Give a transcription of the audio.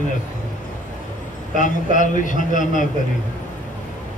رکھنا۔ کم کار وی سانجھا نہ کریں۔